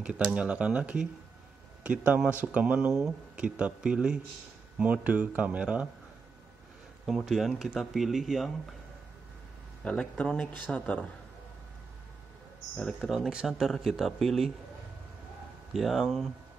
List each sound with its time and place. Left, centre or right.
0.3 s speech: centre
7.1 s speech: centre
9.8 s speech: centre
13.3 s speech: centre
15.7 s speech: centre